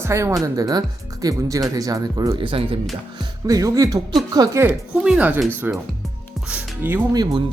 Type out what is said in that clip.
사용하는 데는 크게 문제가 되지 않을 걸로 예상이 됩니다. 근데 여기 독특하게 홈이 나져 있어요. 이 홈이 뭔지.